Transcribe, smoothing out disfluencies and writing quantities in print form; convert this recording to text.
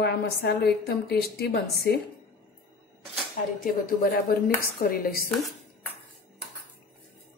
આ મસાલો એકદમ ટેસ્ટી બનશે. આ રીતે બધું બરાબર મિક્સ કરી લઈશું.